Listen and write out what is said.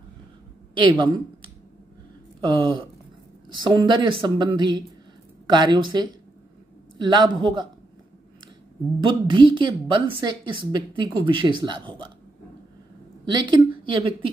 एवं सौंदर्य संबंधी कार्यों से लाभ होगा। बुद्धि के बल से इस व्यक्ति को विशेष लाभ होगा, लेकिन यह व्यक्ति।